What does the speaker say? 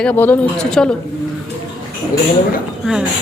জায়গা বদল হচ্ছে, চলো। হ্যাঁ।